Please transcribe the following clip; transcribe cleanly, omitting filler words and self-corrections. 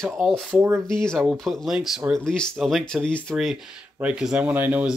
To all four of these. I will put links, or at least a link to these three, right? Because that one I know is